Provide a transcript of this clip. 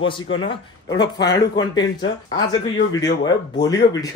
बसिकन एउटा फाँडु कन्टेन्ट छ। आजको यो भिडियो भयो, भोलिको भिडियो।